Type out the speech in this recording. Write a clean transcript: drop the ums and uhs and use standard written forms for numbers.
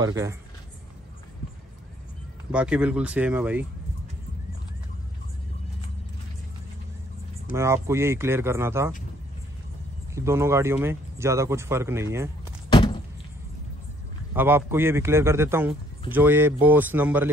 फर्क है, बाकी बिल्कुल सेम है भाई। मैं आपको यही क्लियर करना था कि दोनों गाड़ियों में ज़्यादा कुछ फ़र्क नहीं है। अब आपको ये भी क्लियर कर देता हूँ, जो ये बोस नंबर।